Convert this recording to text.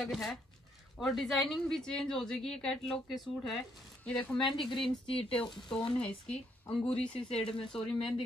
है और डिजाइनिंग भी चेंज हो जाएगी। ये कैटलॉग के सूट है। ये देखो मेहंदी ग्रीन सी टोन है इसकी, अंगूरी सी शेड में, सॉरी मेहंदी।